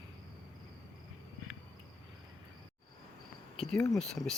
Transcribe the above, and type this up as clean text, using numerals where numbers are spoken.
Gidiyor musun bir?